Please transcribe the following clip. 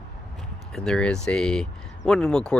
And there is a 1 1/4.